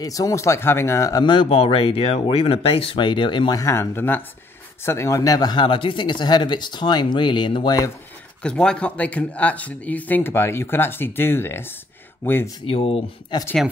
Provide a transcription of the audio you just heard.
It's almost like having a mobile radio or even a base radio in my hand, and that's something I've never had. I do think it's ahead of its time, really, in the way of, because why can't they can actually, you think about it, you could actually do this with your FTM